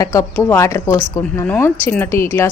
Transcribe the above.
Cup water పోసుకుంటున్నాను. చిన్న tea glass.